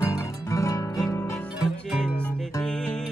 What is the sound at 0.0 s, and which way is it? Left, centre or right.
Music, left.